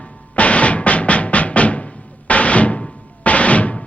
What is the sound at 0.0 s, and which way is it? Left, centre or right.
Music, left.